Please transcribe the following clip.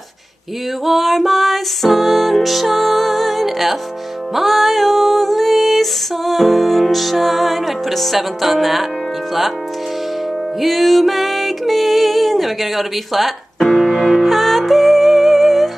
You are my sunshine, F, my only sunshine. I'd put a seventh on that, E flat. You make me, and then we're going to go to B flat. Happy.